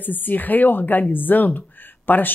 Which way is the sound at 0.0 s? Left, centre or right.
Left.